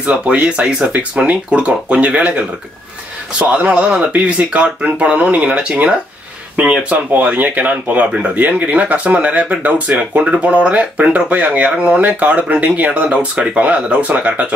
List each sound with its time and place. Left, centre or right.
0.1 s speech: centre
5.7 s speech: centre
7.1 s speech: right